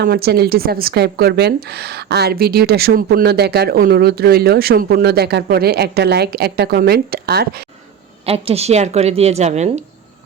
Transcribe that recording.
আমার চ্যানেলটি সাবস্ক্রাইব করবেন। আর ভিডিওটা সম্পূর্ণ দেখার অনুরোধ রইল। সম্পূর্ণ দেখার পরে একটা লাইক, একটা কমেন্ট আর একটা শেয়ার করে দিয়ে যাবেন।